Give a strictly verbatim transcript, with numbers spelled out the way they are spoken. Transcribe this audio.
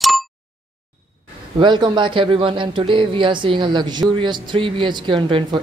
Welcome back everyone, and today we are seeing a luxurious three B H K on rent for